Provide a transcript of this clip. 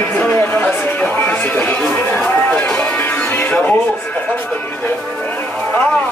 Ah, c'est ta copine. C'est ta femme ou ta copine d'ailleurs?